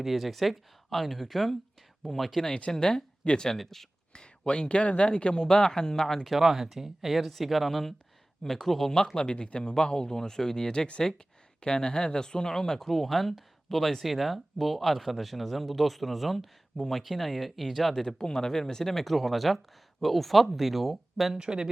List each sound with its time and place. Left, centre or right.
0.0 s speech: centre
2.7 s speech: centre
3.5 s speech: centre
4.1 s speech: left
6.3 s speech: centre
9.1 s speech: left
11.6 s speech: left
12.9 s speech: centre
18.0 s speech: left
19.1 s speech: centre
21.3 s speech: right